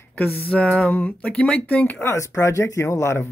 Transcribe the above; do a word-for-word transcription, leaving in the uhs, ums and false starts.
'Cause, um, like you might think, oh, this project, you know, a lot of